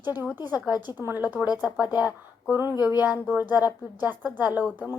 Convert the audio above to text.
खिचडी होती सकाळची, तर म्हणलं थोड्या चपात्या करून घेऊया आणि जरा पीठ जास्तच झालं होतं. मग.